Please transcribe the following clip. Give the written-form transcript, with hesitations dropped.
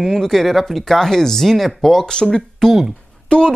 Mundo querer aplicar resina epóxi sobre tudo. Tudo.